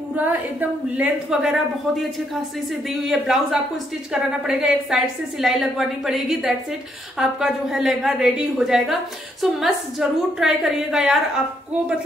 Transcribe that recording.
पूरा एकदम लेंथ वगैरह बहुत ही अच्छे खासी से दी हुई है। ब्लाउज आपको स्टिच कराना पड़ेगा, एक साइड से सिलाई लगवानी पड़ेगी, that's it, आपका जो है लहंगा रेडी हो जाएगा। सो मस्ट जरूर ट्राई करिएगा यार, आपको।